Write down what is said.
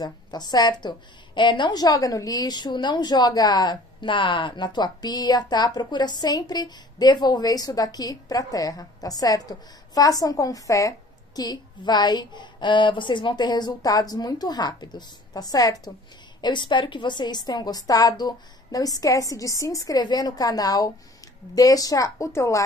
Tá certo? Não joga no lixo, não joga na tua pia, tá? Procura sempre devolver isso daqui pra terra, tá certo? Façam com fé que vocês vão ter resultados muito rápidos, tá certo? Eu espero que vocês tenham gostado. Não esquece de se inscrever no canal, deixa o teu like.